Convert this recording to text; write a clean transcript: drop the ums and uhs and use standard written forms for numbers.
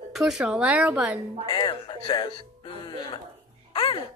Push all arrow button. M says M. M.